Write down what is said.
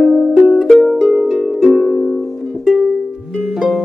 (no speech)